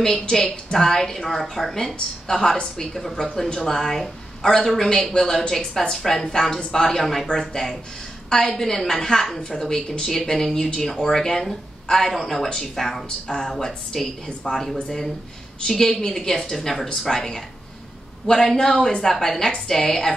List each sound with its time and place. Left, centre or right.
0.0 s a woman's voice: centre